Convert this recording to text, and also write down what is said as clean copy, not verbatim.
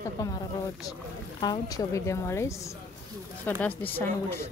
Kamara Road out to be demolished. So that's the sign.